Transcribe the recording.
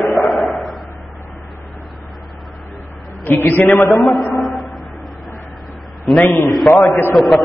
की किसी ने मजम्मत नहीं। फौज जिसको।